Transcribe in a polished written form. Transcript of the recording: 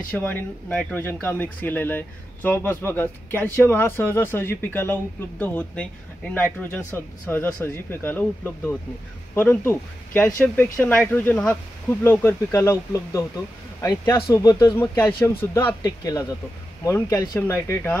Calcium आणि nitrogen का mix केलेलं आहे? जवळपास बघा, कॅल्शियम हा सहजासहजी पिकाला उपलब्ध होत नाही आणि नायट्रोजन सहजासहजी पिकाला उपलब्ध होत नाही, परंतु कॅल्शियमपेक्षा नायट्रोजन हा खूप लवकर पिकाला उपलब्ध होतो आणि त्यासोबतच मग कॅल्शियमसुद्धा अपटेक केला जातो, म्हणून कॅल्शियम नायट्रेट हा.